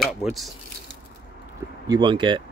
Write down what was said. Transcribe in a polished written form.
Upwards, you won't get